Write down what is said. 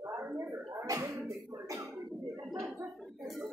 I remember the.